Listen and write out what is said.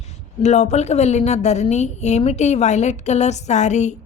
లోపలికి వెళ్ళిన ధరణి, ఏమిటి వైలెట్ కలర్ శారీ?